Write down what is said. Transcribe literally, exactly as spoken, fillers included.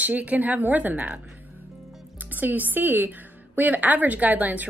She can have more than that. So you see, we have average guidelines for